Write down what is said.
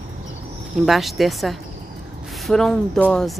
Embaixo dessa frondosa.